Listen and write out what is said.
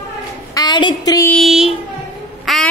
Add 3. Add.